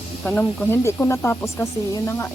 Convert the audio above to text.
Tanom ko. Hindi ko natapos kasi yun na nga.